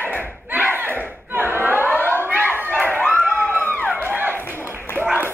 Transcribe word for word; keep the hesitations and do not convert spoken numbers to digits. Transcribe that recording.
Master! Go Master!